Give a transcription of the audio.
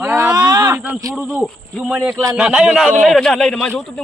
મારા આદમી જોડી તને છોડું છું. તું મને એકલા ના, ના, ના, લઈ લો, ના, લઈ લો, મારે જોતું જ નહીં.